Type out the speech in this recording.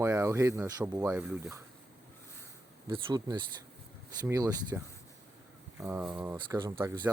Огидне, що буває в людях. Відсутність смілості, скажімо так, взяти.